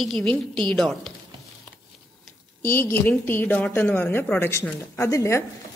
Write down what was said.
Giving T dot, E giving T dot എന്ന് പറഞ്ഞ production ഉണ്ട്. അതിൽ